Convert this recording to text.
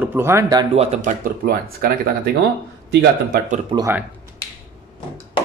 Perpuluhan dan dua tempat perpuluhan. Sekarang kita akan tengok tiga tempat perpuluhan.